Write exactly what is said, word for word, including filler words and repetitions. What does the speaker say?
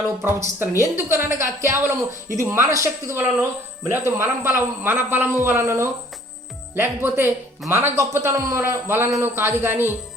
ప్రవచిస్తున్నాను. ఎందుకనగా కేవలము ఇది మన శక్తి వలన, లేకపోతే మన బలం మన బలము వలనను, లేకపోతే మన గొప్పతనం వల- వలనను కాదు, కానీ.